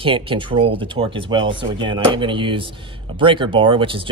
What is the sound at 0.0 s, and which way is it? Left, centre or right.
Speech, centre.